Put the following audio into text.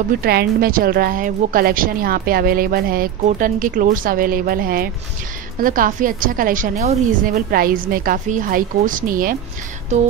अभी ट्रेंड में चल रहा है वो कलेक्शन यहाँ पे अवेलेबल है। कॉटन के क्लोथ्स अवेलेबल हैं, मतलब काफ़ी अच्छा कलेक्शन है और रीज़नेबल प्राइस में, काफ़ी हाई कॉस्ट नहीं है। तो।